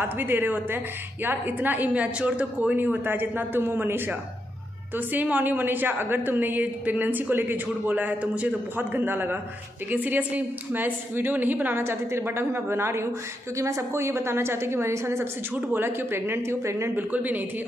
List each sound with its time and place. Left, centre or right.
0.0 s a woman's voice: right
2.8 s a woman's voice: right
11.8 s a woman's voice: right
13.6 s a woman's voice: right
15.5 s a woman's voice: right
16.9 s a woman's voice: right